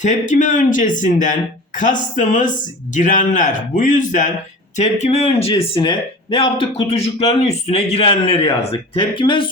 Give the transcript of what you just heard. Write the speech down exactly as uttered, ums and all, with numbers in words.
Tepkime öncesinden kastımız girenler. Bu yüzden tepkime öncesine ne yaptık? Kutucukların üstüne girenleri yazdık. Tepkime